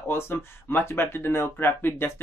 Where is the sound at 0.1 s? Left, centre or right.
Left.